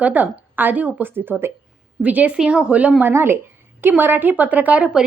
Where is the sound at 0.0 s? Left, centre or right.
Right.